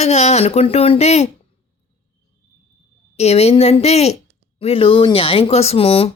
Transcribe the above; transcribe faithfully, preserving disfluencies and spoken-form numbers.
అలాగా అనుకుంటూ ఉంటే ఏమైందంటే వీళ్ళు న్యాయం కోసము.